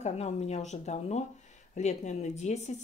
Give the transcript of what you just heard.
Она у меня уже давно, лет, наверное, 10.